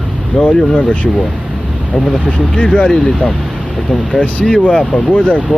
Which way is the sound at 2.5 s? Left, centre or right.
Left.